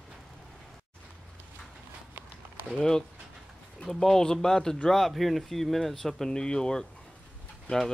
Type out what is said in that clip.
Well, the ball's about to drop here in a few minutes up in New York. Right.